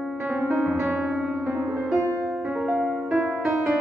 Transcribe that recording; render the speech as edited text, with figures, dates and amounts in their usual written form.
(no speech)